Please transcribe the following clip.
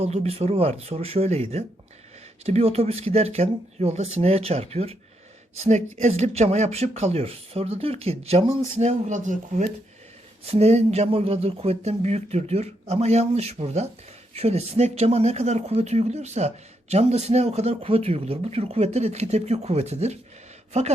Olduğu bir soru vardı. Soru şöyleydi. İşte bir otobüs giderken yolda sineğe çarpıyor. Sinek ezilip cama yapışıp kalıyor. Soruda diyor ki camın sineğe uyguladığı kuvvet sineğin cama uyguladığı kuvvetten büyüktür diyor. Ama yanlış burada. Şöyle, sinek cama ne kadar kuvvet uyguluyorsa cam da sineğe o kadar kuvvet uyguluyor. Bu tür kuvvetler etki tepki kuvvetidir. Fakat